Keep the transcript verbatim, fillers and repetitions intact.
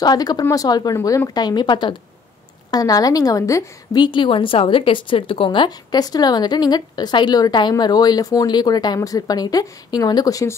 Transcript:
So அதுக்கப்புறமா solve பண்ணும்போது நமக்கு டைமே பத்தாது. அதனால் நீங்கள் வந்து வீக்லி ஒன்ஸ் ஆகுது டெஸ்ட் எடுத்துக்கோங்க. டெஸ்ட்டில் வந்துட்டு நீங்கள் சைடில் ஒரு டைமரோ இல்லை ஃபோன்லேயே கூட டைமர் செட் பண்ணிவிட்டு நீங்கள் வந்து கொஷின்ஸ்.